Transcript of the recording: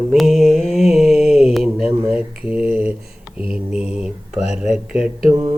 நமக்கு இனி பறக்கட்டும்.